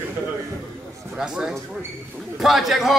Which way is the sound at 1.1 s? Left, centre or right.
Centre.